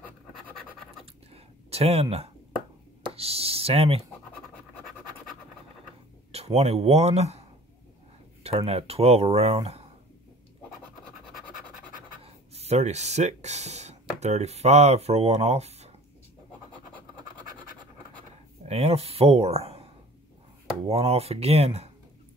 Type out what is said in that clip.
10, Sammy. 21. Turn that 12 around. 36, 35 for one off. And a 4. One off again.